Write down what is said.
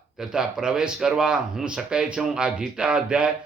તથા પ્રવેશ કરવા હું શકે છું. આ ગીતા અધ્યાય.